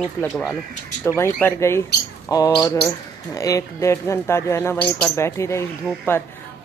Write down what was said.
धूप लगवा लो। तो वहीं पर गई और 1-1.5 घंटा जो है ना वहीं पर बैठी रही धूप पर।